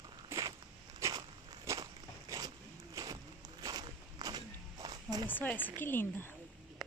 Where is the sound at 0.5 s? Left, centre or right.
Right.